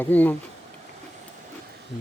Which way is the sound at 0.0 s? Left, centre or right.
Centre.